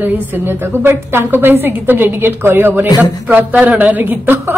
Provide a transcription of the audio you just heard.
ଏହି ଶୂନ୍ୟତାକୁ, ବଟ୍ ତାଙ୍କ ପାଇଁ ସେ ଗୀତ ଡେଡିକେଟ କରିହବନି, ଏଇଟା ପ୍ରତାରଣାର ଗୀତ।